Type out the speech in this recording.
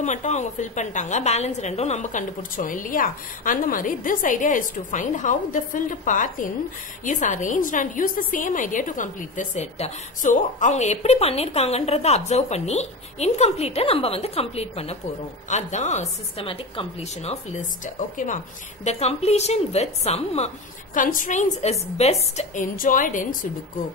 மட்டும் அவங்க ஃபில் பண்ணிட்டாங்க, பேலன்ஸ் ரெண்டும் நம்ம கண்டுபிடிச்சோம் இல்லையா? அந்த மாதிரி this idea is to find how the filled part in is arranged and use the same idea to complete the set. So அவங்க எப்படி பண்ணிருக்காங்கன்றதை அப்சர்வ் பண்ணி இன்கம்ப்ளீட்டை நம்ம வந்து கம்ப்ளீட் பண்ண போறோம். அதுதான் systematic completion of list. ஓகேவா? The completion with some constraints is best enjoyed in Sudoku.